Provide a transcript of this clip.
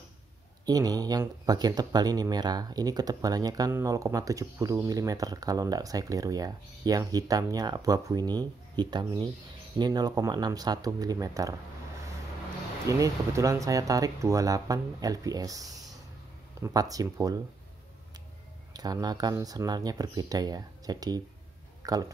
Ini yang bagian tebal ini merah, ini ketebalannya kan 0,70 mm kalau tidak saya keliru ya. Yang hitamnya abu-abu ini, hitam ini 0,61 mm. Ini kebetulan saya tarik 28 lbs, 4 simpul, karena kan senarnya berbeda ya. Jadi kalau